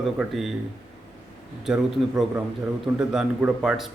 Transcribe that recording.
అదొకటి జరుగుతుంది ప్రోగ్రామ్ జరుగుతుంటే దాన్ని కూడా.